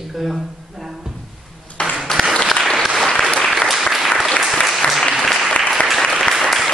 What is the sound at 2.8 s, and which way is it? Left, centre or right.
Applause, centre.